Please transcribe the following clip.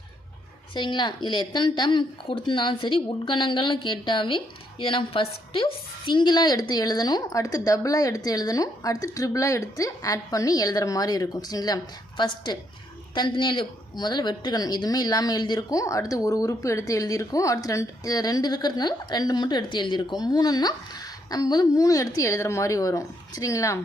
சரிங்களா? இதில் எத்தனை டைம் கொடுத்துருந்தாலும் சரி, உட்கணங்கள்னு கேட்டாவே இதை நம்ம ஃபஸ்ட்டு சிங்கிளாக எடுத்து எழுதணும், அடுத்து டபுளாக எடுத்து எழுதணும், அடுத்து ட்ரிபிளாக எடுத்து ஆட் பண்ணி எழுதுகிற மாதிரி இருக்கும். சரிங்களா? ஃபஸ்ட்டு தனித்தனியாக முதல்ல வெற்றுக்கணம் எதுவுமே இல்லாமல் எழுதியிருக்கும். அடுத்து ஒரு உறுப்பு எடுத்து எழுதியிருக்கும். அடுத்து ரெண்டு, இது ரெண்டு இருக்கிறதுனால ரெண்டு மட்டும் எடுத்து எழுதியிருக்கோம். மூணுன்னா நம்ம வந்து மூணு எடுத்து எழுதுகிற மாதிரி வரும். சரிங்களா?